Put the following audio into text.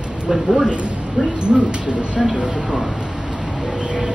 When boarding, please move to the center of the car.